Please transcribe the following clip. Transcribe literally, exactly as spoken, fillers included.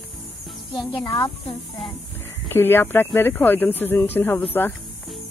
Yenge ne yaptın sen? Gül yaprakları koydum sizin için havuza.